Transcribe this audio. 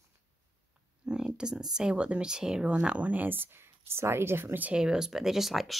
It doesn't say what the material on that one is. Slightly different materials, but they're just like